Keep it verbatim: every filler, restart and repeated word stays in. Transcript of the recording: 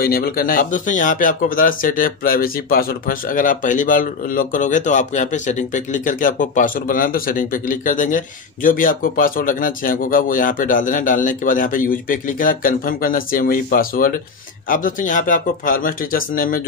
Enable करना है। अब दोस्तों यहाँ पे आपको बता रहा है सेट है privacy password first. अगर आप पहली बार लॉक करोगे तो आपको यहाँ पे सेटिंग पे क्लिक करके आपको पासवर्ड बनाना है, तो सेटिंग पे क्लिक कर देंगे। जो भी आपको पासवर्ड रखना है छह अंकों का वो यहाँ पे डाल देना है। डालने के बाद यहाँ पे यूज पे क्लिक करना, कंफर्म करना सेम वही पासवर्ड। अब दोस्तों यहाँ पे आपको farmers teachers name में।